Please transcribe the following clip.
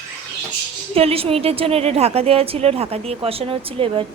40 মিনিটের জন্য এটা ঢাকা দেওয়া ছিল, ঢাকা দিয়ে কষানো হচ্ছিলো। এবার।